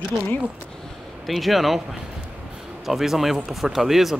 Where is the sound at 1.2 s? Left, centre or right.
Centre.